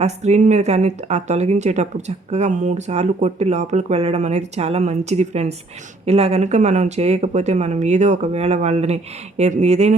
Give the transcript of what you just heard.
ఆ స్క్రీన్ మీద కానీ ఆ తొలగించేటప్పుడు చక్కగా 3 సార్లు కొట్టి లోపలికి వెళ్ళడం అనేది చాలా మంచిది ఫ్రెండ్స్. ఇలా కనుక మనం చేయకపోతే మనం ఏదో ఒకవేళ వాళ్ళని ఏదైనా.